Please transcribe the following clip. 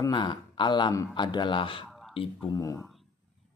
Karena alam adalah ibumu.